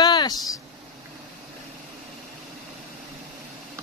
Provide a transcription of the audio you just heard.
Guys.